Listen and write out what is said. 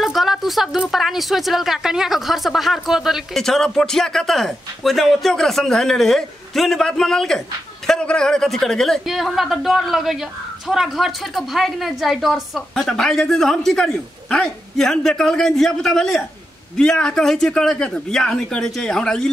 गलत उ सब दुनू प्राणी सोच लेलकै, कन्या के घर से बाहर कऽ देलकै। छोरा पोठिया कतऽ है? ओहि दिन ओते ओकरा समझेने रहे, तू ने बात मानलकै, फेर ओकरा घरे कथी करे गेलै? ये हमरा तऽ डर लगैया, छोरा घर छोड़ के भागि नहि जाय डर से। हाँ तऽ भागि जेतै तऽ हम की करियौ? हैं, एहन बेकल गई धिया पुता भेलैया, बियाह कहै छै करे के तऽ बियाह नहि करै छै। हमरा ई।